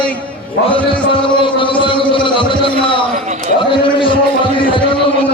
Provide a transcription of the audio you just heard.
మొదటి స్థానంలో కొనసాగుతున్న జత కన్నా 1 నిమిషము 10 సెకండ్ల ముందు.